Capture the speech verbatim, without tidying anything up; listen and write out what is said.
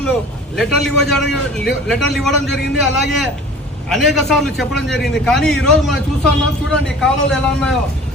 లెటర్లు ఇవ్వ లెటర్లు ఇవ్వడం జరిగింది. అలాగే అనేక సార్లు చెప్పడం జరిగింది. కానీ ఈ రోజు మనం చూస్తున్నాం, చూడండి కాలువలు ఎలా ఉన్నాయో.